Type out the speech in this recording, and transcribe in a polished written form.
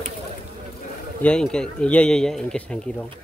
Ia ingke, ia ingke sengki rong.